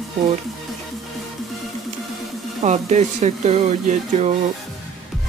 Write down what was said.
और आप देख सकते हो ये जो।